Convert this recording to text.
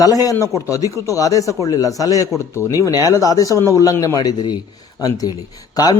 ಸಲಹೆಯನ್ನು ಕೊಡ್ತು. ಅಧಿಕೃತವಾಗಿ ಆದೇಶ ಕೊಡಲಿಲ್ಲ, ಸಲಹೆ ಕೊಡ್ತು, ನೀವು ನ್ಯಾಯಾಲಯದ ಆದೇಶವನ್ನು ಉಲ್ಲಂಘನೆ ಮಾಡಿದಿರಿ ಅಂತೇಳಿ. ಕಾರ್ಮಿಕ.